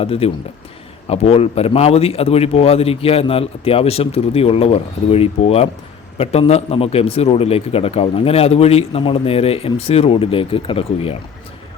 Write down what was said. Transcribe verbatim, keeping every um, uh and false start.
സാധ്യതയുണ്ട്. അപ്പോൾ പരമാവധി അതുവഴി പോകാതിരിക്കുക. എന്നാൽ അത്യാവശ്യം ധൃതിയുള്ളവർ അതുവഴി പോകാം. പെട്ടെന്ന് നമുക്ക് എം സി റോഡിലേക്ക് കടക്കാവുന്ന. അങ്ങനെ അതുവഴി നമ്മൾ നേരെ എം സി റോഡിലേക്ക് കടക്കുകയാണ്.